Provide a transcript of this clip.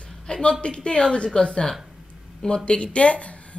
はい、持ってきてよ、藤子さん。持ってきて。